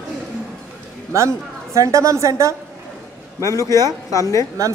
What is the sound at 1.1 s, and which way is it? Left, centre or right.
A woman's voice, right.